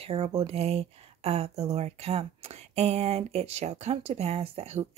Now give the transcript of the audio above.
Terrible day of the Lord come. And it shall come to pass that